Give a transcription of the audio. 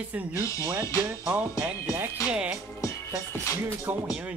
C'est mieux que moi dehors avec de la craie. Parce que je suis un con et un.